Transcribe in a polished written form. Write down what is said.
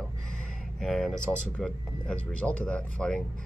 And it's also good as a result of that, fighting